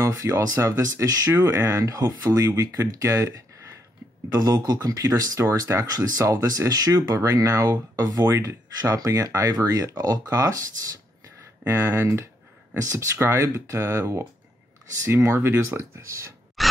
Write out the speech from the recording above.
If you also have this issue, and hopefully we could get the local computer stores to actually solve this issue. But right now, avoid shopping at Ivory at all costs, and subscribe to see more videos like this.